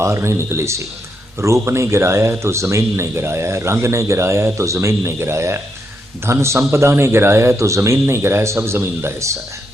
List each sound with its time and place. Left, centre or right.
0.0 s speech: right